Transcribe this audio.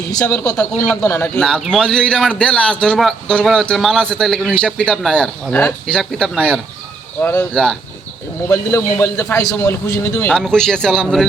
হিসাবের কথা কোন লাগতো না নাকি? না, তোমার যদি এটা আমার দেল আজ 10-12 হাজার মাল আছে, তাহলে কোনো হিসাব কিতাব নাই আর। হ্যাঁ? হিসাব কিতাব নাই আর। আর যা। মোবাইল দিলে মোবাইল দিয়ে পাইছো, মোবাইল খুশি নি তুমি? আমি খুশি আছি আলহামদুলিল্লাহ।